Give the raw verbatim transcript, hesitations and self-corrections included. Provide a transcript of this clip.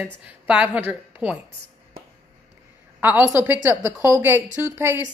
five hundred points. I also picked up the Colgate toothpaste.